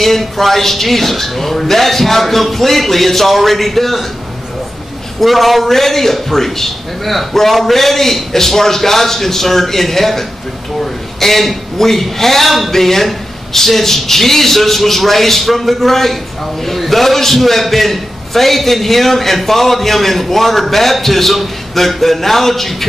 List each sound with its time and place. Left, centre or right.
0.0 s a man's voice: centre
5.2 s a man's voice: centre